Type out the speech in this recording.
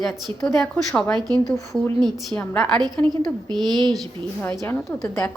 যাচ্ছি। তো দেখো সবাই কিন্তু ফুল নিচ্ছি আমরা, আর এখানে কিন্তু বেশ ভিড় হয় জানো তো। তো দেখো।